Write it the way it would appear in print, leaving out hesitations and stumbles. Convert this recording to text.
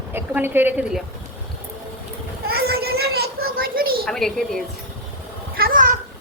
একটুখানি খেয়ে রেখে দিলে। আমি রেখে দিয়েছি। খাবো।